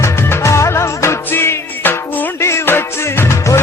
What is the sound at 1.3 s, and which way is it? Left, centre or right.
Music, left.